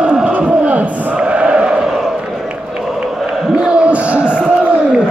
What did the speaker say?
Popovac, Miloš Stanojević.